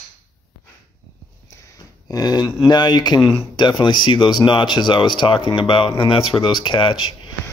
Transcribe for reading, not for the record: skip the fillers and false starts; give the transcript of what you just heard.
And now you can definitely see those notches I was talking about, and that's where those catch.